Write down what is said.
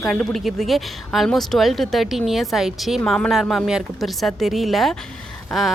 கண்டுபிடிக்கிறதுக்கே almost 12 to 13 years ஆயிடுச்சு. மாமனார் மாமியாருக்கு பெருசாக தெரியல.